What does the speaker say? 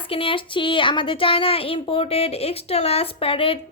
আজকে নিয়ে আসছি আমাদের China imported extra large padded.